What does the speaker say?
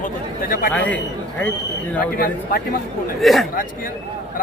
त्याच्या आहेत, आहेत. पाठीमागे कोण आहे राजकीय?